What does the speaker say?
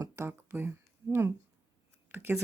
Отак би. Ну, таке.